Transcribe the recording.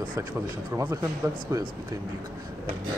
Such position. From other hand, dark squares became weak, and